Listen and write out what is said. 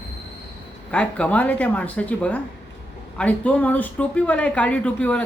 काय कमाल आहे त्या माणसाची बघा. आणि तो माणूस टोपीवाला आहे, काळी टोपीवाला.